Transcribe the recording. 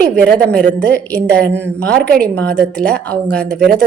விரதம் இருந்து இந்த மார்கழி மாதத்துல அவங்க அந்த விரத.